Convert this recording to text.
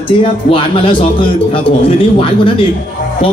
เจี๊ยบ หวานมาแล้ว2 คืน ครับผม คืนนี้หวานกว่านั้นอีก